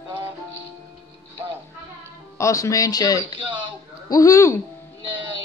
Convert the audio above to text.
Awesome handshake. Woohoo!